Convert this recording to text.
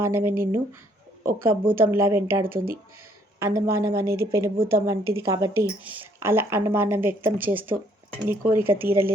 అనుమానమే నిన్ను ఒక భూతంలా వెంటాడుతుంది. అనుమానం అనేది పెనుభూతం వంటిది కాబట్టి అలా అనుమానం వ్యక్తం చేస్తూ నీ కోరిక తీరలేదు.